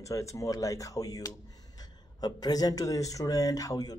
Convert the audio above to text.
It's more like how you present to the student, how you.